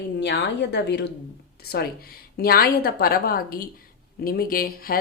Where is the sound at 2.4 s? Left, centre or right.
Left.